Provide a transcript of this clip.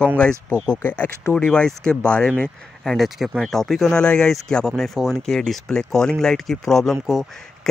Guys Poco के X2 device के बारे में। एंड आज के अपना टॉपिक होने वाला है गाइस कि आप अपने फ़ोन के display calling light की प्रॉब्लम को।